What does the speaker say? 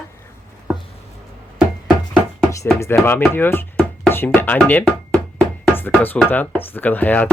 İşlerimiz devam ediyor. Şimdi annem Sıdıka Sultan, Sıdıka'nın hayatı.